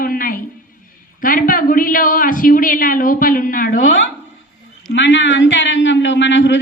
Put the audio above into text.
ఉన్నాయి. గర్భగుడిలో ఆ శివుడు ఎలా లోపలున్నాడో మన అంతరంగంలో, మన